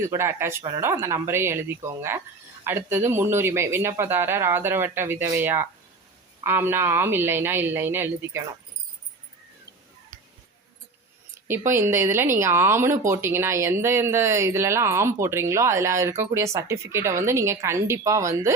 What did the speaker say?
இது கூட அட்டாச் பண்ணணும். அந்த நம்பரையும் எழுதிக்கோங்க. அடுத்தது முன்னுரிமை, விண்ணப்பதாரர் ஆதரவற்ற விதவையா, ஆம்னா ஆம், இல்லைனா இல்லைன்னு எழுதிக்கணும். இப்போ இந்த இதில் நீங்கள் ஆம்னு போட்டிங்கன்னா எந்த எந்த இதுலலாம் ஆம் போடுறீங்களோ அதில் இருக்கக்கூடிய சர்டிஃபிகேட்டை வந்து நீங்கள் கண்டிப்பாக வந்து.